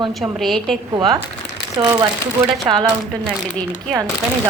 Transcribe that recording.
కొంచెం రేట్ ఎక్కువ, so work కూడా చాలా ఉంటుందండి దీనికి, అందుకని ఇది.